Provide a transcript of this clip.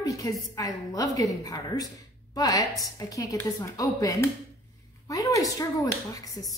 Because I love getting powders, but I can't get this one open. Why do I struggle with boxes?